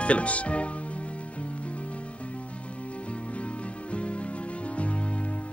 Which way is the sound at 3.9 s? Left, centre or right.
Left.